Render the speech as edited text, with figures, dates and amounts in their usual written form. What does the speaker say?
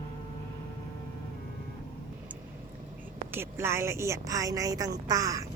เก็บรายละเอียดภายในต่างๆ